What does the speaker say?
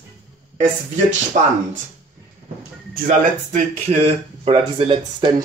Es wird spannend. Dieser letzte Kill oder diese letzten